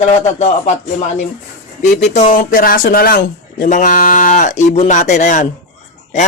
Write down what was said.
Dalawa, tatlo, apat, lima, anim. Pipitong piraso na lang yung mga ibon natin. Ayan.